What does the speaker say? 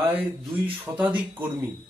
প্রায় 2 শতাধিক কর্মী।